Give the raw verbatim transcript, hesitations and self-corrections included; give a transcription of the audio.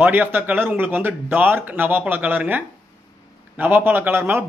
Body of the colour உங்களுக்கு வந்து dark நவாப்பழ கலருங்க. நவாப்பழ கலர் மேலே.